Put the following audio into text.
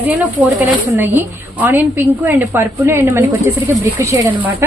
దీనిలో four colours ఉన్నాయి. Onion pink and purple and మనకి వచ్చేసరికి బ్రిక్ షేడ్ అనమాట.